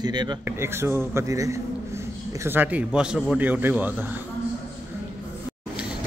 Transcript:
छिरेर 100 कति रे, 160। बस र बोट एउटै भयो त।